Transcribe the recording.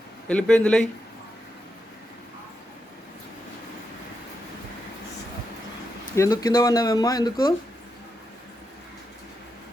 వెళ్ళిపోయింది లే. ఎందుకు కింద పన్నావేమ్మా? ఎందుకు?